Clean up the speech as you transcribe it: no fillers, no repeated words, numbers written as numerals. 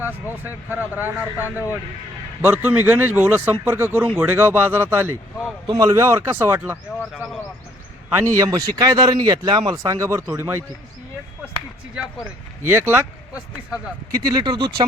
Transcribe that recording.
भाऊसाहेब खरात, राहणार तांदळवाडी. बरं, तुम्ही गणेश भाऊला संपर्क करून घोडेगाव बाजारात आले. हो. तुम्हाला व्यवहार कसा वाटला? व्यवहार चांगला वाटला. आणि या म्हशी काय दराने घेतल्या, आम्हाला सांगा बरं थोडी माहिती. ही 1.35ची जापर आहे. 1 लाख 35,000. किती लिटर दूध?